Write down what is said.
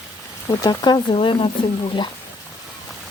Отака зелена цибуля.